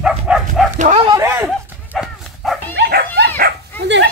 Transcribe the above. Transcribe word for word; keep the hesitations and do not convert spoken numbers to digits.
¡Se va a morir! ¿Dónde?